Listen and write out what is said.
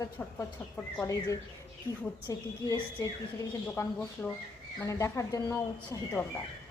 ছটফট ছটফট করে যে কি হচ্ছে, কী কী এসছে, কিসের কিসের দোকান বসলো, মানে দেখার জন্য উৎসাহিত আমরা।